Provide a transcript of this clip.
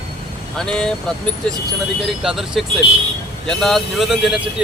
आणि प्राथमिकचे शिक्षणाधिकारी कादर शेख साहेब यांना आज निवेदन देण्यासाठी.